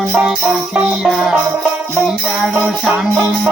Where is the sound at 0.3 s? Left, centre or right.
Centre.